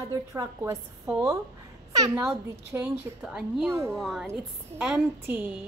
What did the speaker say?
Other truck was full, so now they changed it to a new one. It's empty.